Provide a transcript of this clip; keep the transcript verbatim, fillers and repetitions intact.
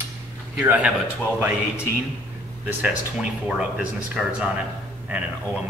Here I have a twelve by eighteen. This has twenty-four uh, business cards on it and an O M